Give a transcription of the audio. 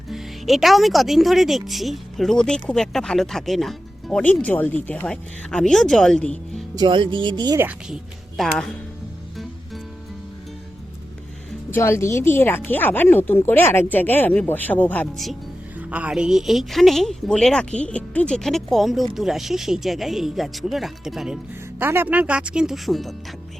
এটাও আমি কদিন ধরে দেখছি রোদে খুব একটা ভালো থাকে না, অনেক জল দিতে হয়। আমিও জল দিই, জল দিয়ে দিয়ে রাখি। তা জল দিয়ে দিয়ে রাখি, আবার নতুন করে আরেক জায়গায় আমি বসাবো ভাবছি। আর এইখানে বলে রাখি, একটু যেখানে কম রোদ্দুর আসে সেই জায়গায় এই গাছগুলো রাখতে পারেন, তাহলে আপনার গাছ কিন্তু সুন্দর থাকবে।